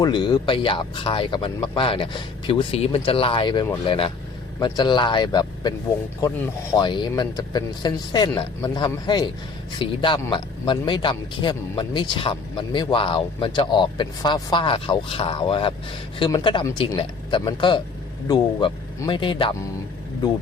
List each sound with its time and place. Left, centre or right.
0.0 s speech: centre
6.7 s speech: centre